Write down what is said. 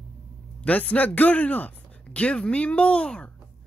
That's not good enough! Give me more!